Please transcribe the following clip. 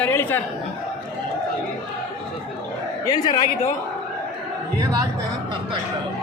Sir, ಹೇಳಿ sir, ಏನು sir ಆಗಿದ್ದು? ಏನಾಗ್ತಾ ಇದೆ ಅಂತ ಅರ್ಥ ಆಗ್ತಾ ಇಲ್ಲ.